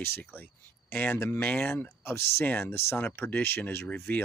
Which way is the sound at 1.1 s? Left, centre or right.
Left.